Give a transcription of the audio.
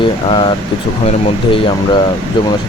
আর কিছুক্ষণের মধ্যেই আমরা যমুনা।